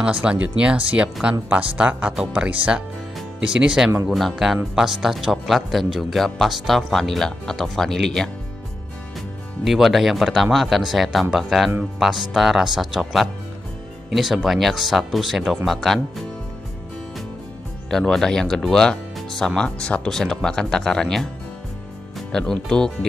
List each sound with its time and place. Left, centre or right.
0.0 s speech: centre
4.1 s speech: centre
9.7 s speech: centre
17.8 s speech: centre
22.3 s speech: centre